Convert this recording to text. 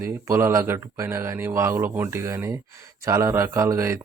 పొలాల గట్టు పైన కానీ వాగుల పొంటి కానీ చాలా రకాలుగా.